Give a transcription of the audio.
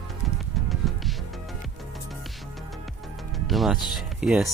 Zobaczcie, jest.